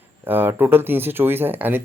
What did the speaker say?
Total 324 आहे आणि.